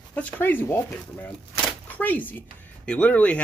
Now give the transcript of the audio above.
That's crazy wallpaper, man. Crazy. They literally